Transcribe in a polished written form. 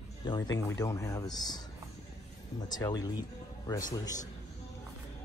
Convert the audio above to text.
The only thing we don't have is Mattel Elite Wrestlers.